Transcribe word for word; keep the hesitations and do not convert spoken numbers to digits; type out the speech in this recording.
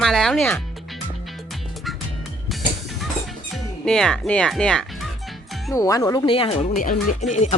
มาแล้วเนี่ย เนี่ยเนี่ยเนี่ย หนูอ่ะหนูลูกนี้อ่ะหนูลูกนี้เอานี่นี่นี่เอา